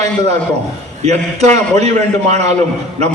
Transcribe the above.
வாய்ந்ததா இருக்கும். எத்தனை மொழி வேண்டுமானாலும் நம்.